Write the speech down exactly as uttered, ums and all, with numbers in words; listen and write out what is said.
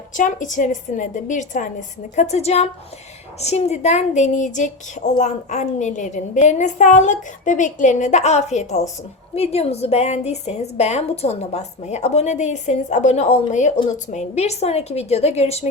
Yapacağım. İçerisine de bir tanesini katacağım. Şimdiden deneyecek olan annelerin belerine sağlık, bebeklerine de afiyet olsun. Videomuzu beğendiyseniz beğen butonuna basmayı, abone değilseniz abone olmayı unutmayın. Bir sonraki videoda görüşmek